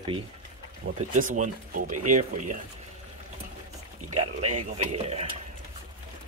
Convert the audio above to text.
I'm gonna put this one over here for you. You got a leg over here.